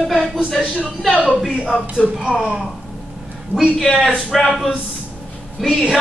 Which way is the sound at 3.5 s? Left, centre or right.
Centre.